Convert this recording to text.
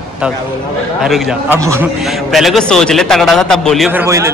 तब अरे रुक जा, अब पहले कुछ सोच ले तगड़ा था तब बोलियो, फिर वही ले।